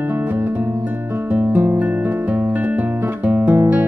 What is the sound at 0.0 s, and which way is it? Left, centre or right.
Music, right.